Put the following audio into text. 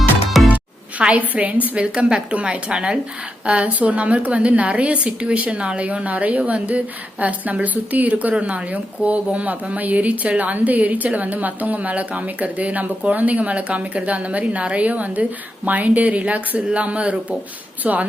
Hi friends, welcome back to my channel. So நமக்கு வந்து நிறைய சுச்சுவேஷனாலையும் நிறைய வந்து நம்மளை சுற்றி இருக்கிறனாலையும் கோபம், அப்புறமா எரிச்சல், அந்த எரிச்சலை வந்து மற்றவங்க மேலே காமிக்கிறது, நம்ம குழந்தைங்க மேலே காமிக்கிறது, அந்த மாதிரி நிறைய வந்து மைண்டே ரிலாக்ஸ் இல்லாமல் இருப்போம். ஸோ.